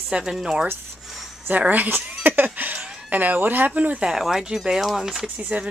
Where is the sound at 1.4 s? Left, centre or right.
Right.